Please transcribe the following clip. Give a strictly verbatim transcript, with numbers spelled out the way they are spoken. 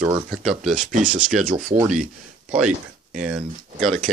Store, picked up this piece of Schedule forty pipe and got a